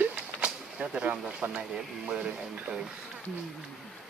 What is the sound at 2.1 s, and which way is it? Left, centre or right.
Speech, right.